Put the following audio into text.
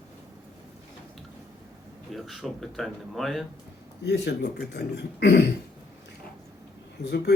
Якщо питань немає, Є одне питання.